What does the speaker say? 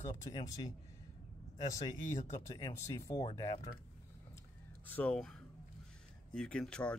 Up to SAE hook up to MC4 adapter, so you can charge.